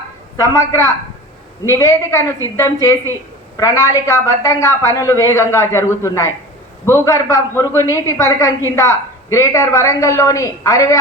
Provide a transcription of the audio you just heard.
సమగ్ర నివేదికను సిద్ధం చేసి ప్రణాళికాబద్ధంగా పనులు వేగంగా జరుగుతున్నాయి. భూగర్భ మురుగునీటి పథకం కింద గ్రేటర్ వరంగల్లోని 60